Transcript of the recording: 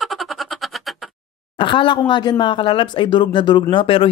Akala ko nga dyan mga kalalabs ay durog na durog na, pero